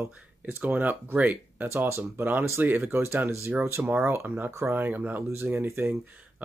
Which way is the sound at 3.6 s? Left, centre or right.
Right.